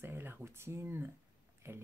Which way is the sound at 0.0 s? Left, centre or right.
Right.